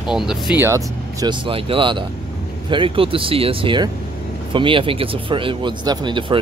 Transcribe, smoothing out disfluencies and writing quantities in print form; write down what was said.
On the Fiat, just like the Lada. Very cool to see us here. For me, I think it was definitely the first.